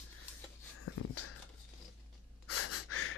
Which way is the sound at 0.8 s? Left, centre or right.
Left.